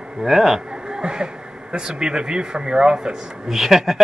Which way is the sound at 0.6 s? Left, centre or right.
Right.